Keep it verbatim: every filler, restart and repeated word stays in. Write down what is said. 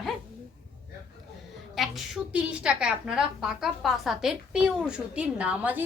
হ্যাঁ, একশো তিরিশ টাকায় আপনারা পাকা পাঁচ হাতের পিওর সুতির নামাজি।